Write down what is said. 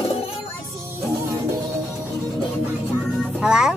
Hello?